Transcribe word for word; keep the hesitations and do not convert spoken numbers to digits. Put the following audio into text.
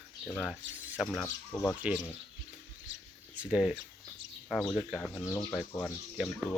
แต่ว่าสำหรับผู้ว่าเคนี่ สิได้ พาผู้จัดการเพิ่นลงไปก่อนเตรียมตัว